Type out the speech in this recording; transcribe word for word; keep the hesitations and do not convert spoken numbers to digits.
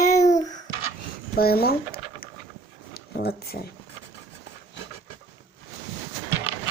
Беремо оце.